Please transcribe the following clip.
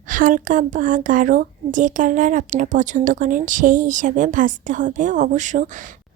হালকা বা গাঢ় যে কালার আপনারা পছন্দ করেন সেই হিসাবে ভাজতে হবে। অবশ্য।